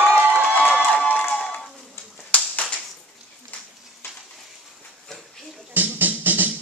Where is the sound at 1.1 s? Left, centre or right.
Left.